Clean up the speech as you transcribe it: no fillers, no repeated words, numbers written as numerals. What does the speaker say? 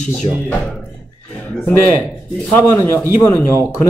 C죠. 근데 4번은요, 2번은요, 그는.